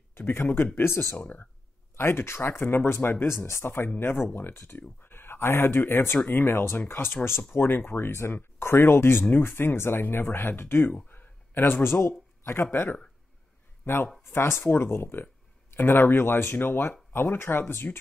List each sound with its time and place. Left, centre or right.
0.1 s speech: left
11.1 s a sound: left
12.7 s speech: left
14.3 s speech: left